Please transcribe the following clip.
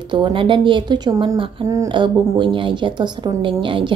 Nah, dan dia itu cuman makan bumbunya aja atau serundengnya aja.